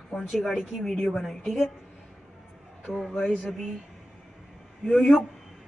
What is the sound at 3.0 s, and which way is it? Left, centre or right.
Speech, centre.